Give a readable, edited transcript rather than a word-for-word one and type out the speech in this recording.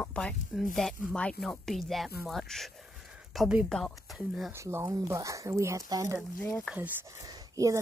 That might not be that much. Probably about 2 minutes long, but we have to end it there because, yeah.